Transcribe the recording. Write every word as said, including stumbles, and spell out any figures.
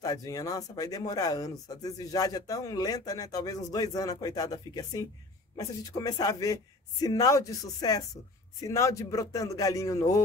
Tadinha, nossa, vai demorar anos. Às vezes Jade é tão lenta, né? Talvez uns dois anos a coitada fique assim. Mas se a gente começar a ver sinal de sucesso, sinal de brotando galinho novo,